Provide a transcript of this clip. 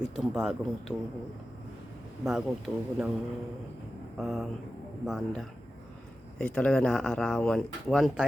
Itong bagong tubo. Bagong tubo ng banda. Ay talaga naaarawan. One time.